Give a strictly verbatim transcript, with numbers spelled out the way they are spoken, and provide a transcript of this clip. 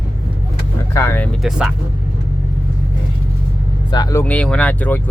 ข้างๆเนี่ยมีแต่สระ นี่ สระลูกนี้หัวหน้าจรวย